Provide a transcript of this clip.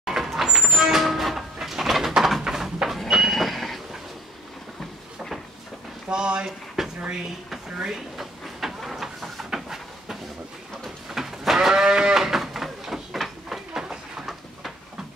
5, 3, 3.